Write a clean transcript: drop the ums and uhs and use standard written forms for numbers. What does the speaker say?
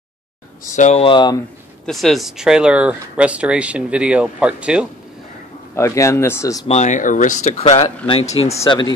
So this is trailer restoration video part 2. Again, this is my Aristocrat 1970.